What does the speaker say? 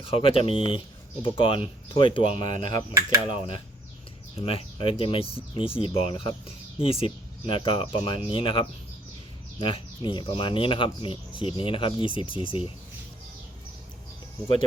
เขาก็จะมีอุปกรณ์ถ้วยตวงมานะครับ เหมือนแก้วเหล้านะ เห็นไหมแล้วจะมีขีดบอกนะครับ 20นะก็ประมาณนี้นะครับ นะนี่ประมาณนี้นะครับนี่ขีดนี้นะครับ20 ซีซี ผมก็จะ